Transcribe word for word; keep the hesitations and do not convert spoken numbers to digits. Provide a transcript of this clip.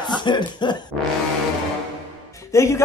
Thank you guys.